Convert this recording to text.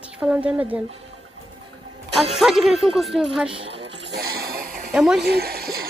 Falan demedim. Ay, sadece Griff'in kostümü var. Emoji.